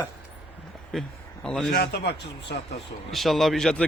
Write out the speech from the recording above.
Allah'ın izniyle. İcraata bakacağız bu saatten sonra. İnşallah abi icraatı da.